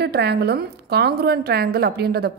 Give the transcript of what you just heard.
ட்ரையாங்கிளும் congruent triangle அப்படின்றத.